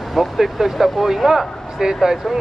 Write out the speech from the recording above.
目的とした行為が規制対象に。